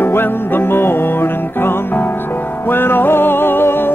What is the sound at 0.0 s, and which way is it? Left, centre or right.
Music, left.